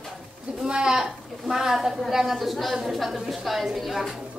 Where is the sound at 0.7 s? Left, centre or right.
Centre.